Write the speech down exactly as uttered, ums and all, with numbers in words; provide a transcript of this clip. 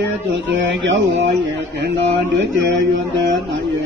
Zhe Yawa Ye Tena De Je Yun De Na Ye.